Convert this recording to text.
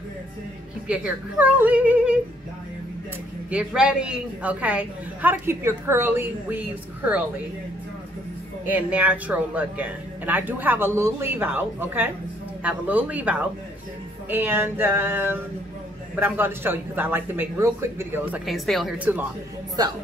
Keep your hair curly. Get ready, okay? How to keep your curly weaves curly and natural looking. And I do have a little leave out, okay? I have a little leave out. And, but I'm going to show you because I like to make real quick videos. I can't stay on here too long. So.